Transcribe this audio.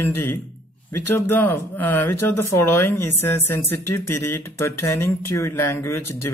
20. Which of the following is a sensitive period pertaining to language?